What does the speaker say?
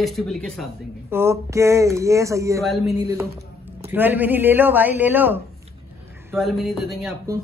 GST bill के साथ देंगे। ओके, ये सही है। 12 मिनी ले लो। 12 मिनी ले लो भाई, ले लो। 12 मिनी दे देंगे आपको।